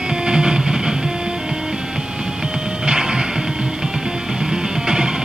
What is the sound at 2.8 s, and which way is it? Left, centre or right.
Music, right.